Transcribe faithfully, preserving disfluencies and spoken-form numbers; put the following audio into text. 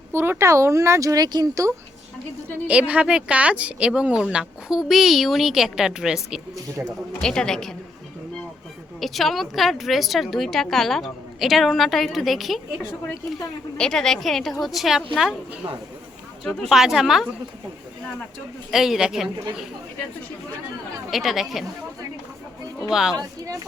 পুরোটা ওড়না জুড়ে কিন্তু এভাবে কাজ এবং ওড়না, খুবই ইউনিক একটা ড্রেস। এটা দেখেন, এই চমৎকার ড্রেসটার দুইটা কালার। এটার ওড়নাটা একটু দেখি। এটা দেখেন, এটা হচ্ছে আপনার পাজামা। এই দেখেন, এটা দেখেন, ওয়াও।